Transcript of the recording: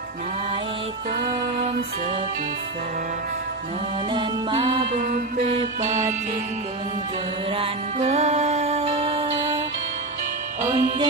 Naikom sepisa nonan mabu prepatin kunjuran ko. Onde.